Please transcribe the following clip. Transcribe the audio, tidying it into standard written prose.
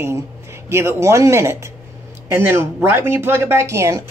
Give it 1 minute, and then right when you plug it back in,